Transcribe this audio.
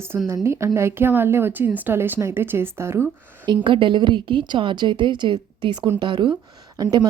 వస్తుందండి. And IKEA వాళ్ళే వచ్చి ఇన్స్టాలేషన్ అయితే చేస్తారు. ఇంకా డెలివరీకి ఛార్జ్ అయితే తీసుకుంటారు. అంటే.